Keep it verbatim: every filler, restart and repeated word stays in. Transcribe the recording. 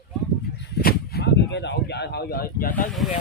Cái, cái độ chợ thôi rồi giờ tới ngủ.